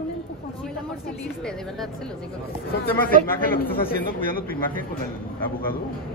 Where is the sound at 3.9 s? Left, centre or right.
Left.